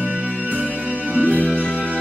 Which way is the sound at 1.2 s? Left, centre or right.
Left.